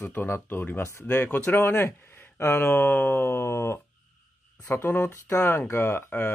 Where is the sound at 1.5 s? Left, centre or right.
Left.